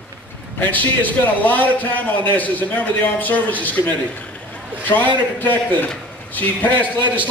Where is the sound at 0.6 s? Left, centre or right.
Left.